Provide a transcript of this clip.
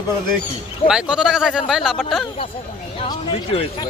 ভাই কত টাকা চাইছেন ভাই লাভবারটা? বিক্রি হয়েছে।